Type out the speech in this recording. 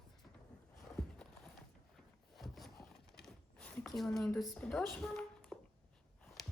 Такі вони йдуть з підошвами.